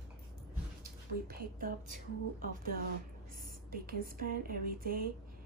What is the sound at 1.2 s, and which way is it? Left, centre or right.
Speech, right.